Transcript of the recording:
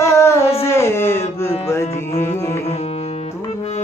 ज़ेब बदी। तुम।